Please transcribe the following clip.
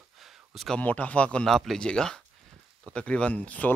उसका मोटापा को नाप लीजिएगा तो तकरीबन 16।